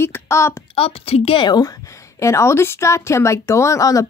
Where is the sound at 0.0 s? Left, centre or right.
Left.